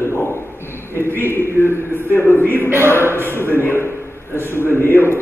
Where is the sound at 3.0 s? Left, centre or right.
Right.